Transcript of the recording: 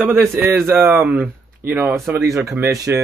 Some of this is, you know, some of these are commissioned.